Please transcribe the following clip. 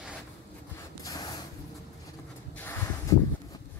(no speech)